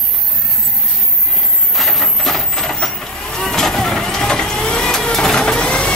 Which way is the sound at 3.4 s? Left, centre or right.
Centre.